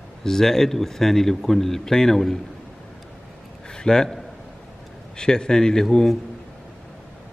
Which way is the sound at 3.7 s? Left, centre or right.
Centre.